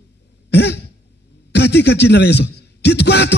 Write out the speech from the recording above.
Katika jina la Yesu.